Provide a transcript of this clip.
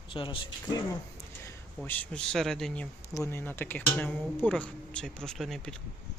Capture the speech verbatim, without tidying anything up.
Зараз відкриємо. Ось всередині вони на таких пневмоопорах. Цей просто не під.